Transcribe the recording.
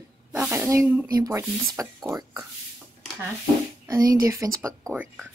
Bakit? Ano yung importance pag cork? Ha? Ano yung difference pag cork?